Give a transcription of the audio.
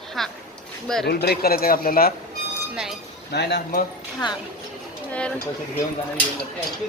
हां, बरं. Rule break करायचा आहे आपल्याला? नाही. नाही ना मग? हां, तर पैसे घेऊन जाणार, घेऊन जाते.